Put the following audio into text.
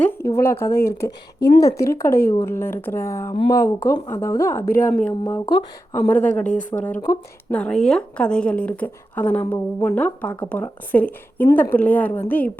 இவ்வளோ கதை இருக்குது. இந்த திருக்கடையூரில் இருக்கிற அம்மாவுக்கும், அதாவது அபிராமி அம்மாவுக்கும் அமிர்தகடேஸ்வரருக்கும் நிறைய கதைகள் இருக்குது. அதை நம்ம ஒவ்வொன்றா பார்க்க போகிறோம். சரி, இந்த பிள்ளையார் வந்து.